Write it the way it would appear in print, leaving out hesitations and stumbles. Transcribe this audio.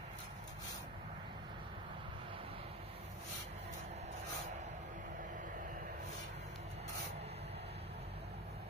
(no speech)